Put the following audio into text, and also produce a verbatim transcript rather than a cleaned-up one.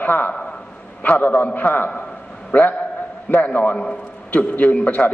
ภาพ ภราดรภาพ และแน่นอนจุดยืนประชา